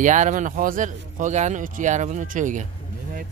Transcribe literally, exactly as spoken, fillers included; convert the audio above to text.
Yarmini hozir, qolgani uch, yarmini uch oyga.